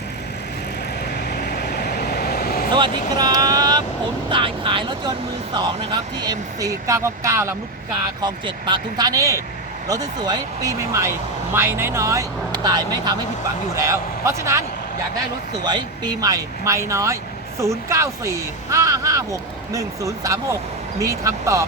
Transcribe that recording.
สวัสดีครับ ผมต่ายขายรถยนต์มือสองนะครับ ที่ MC 999 ลำลูกกาคลอง 7ปทุมธานีรถสวยๆปีใหม่ๆ ไม่น้อยๆต่ายไม่ทำให้ผิดหวังอยู่แล้ว เพราะฉะนั้นอยากได้รถสวยปีใหม่ ไม่น้อย 094 556 1036 มีคำตอบ